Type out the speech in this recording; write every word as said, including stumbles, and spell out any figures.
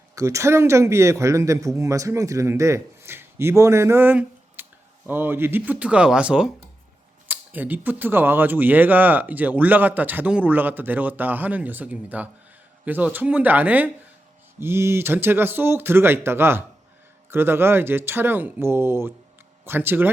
그 촬영 장비에 관련된 부분만 설명드렸는데, 이번에는 어, 이게 리프트가 와서, 예, 리프트가 와가지고 얘가 이제 올라갔다 자동으로 올라갔다 내려갔다 하는 녀석입니다. 그래서 천문대 안에 이 전체가 쏙 들어가 있다가 그러다가 이제 촬영 뭐 관측을 할